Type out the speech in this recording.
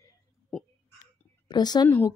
प्रसन्न हो।